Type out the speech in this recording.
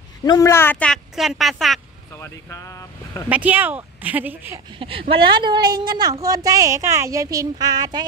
หนุ่มหล่อจากเขื่อนป่าสัก สวัสดีครับ มาเที่ยว มาเลาะดูลิงกันสองคนจ้าเอ๋ค่ะยายพินพาจ้า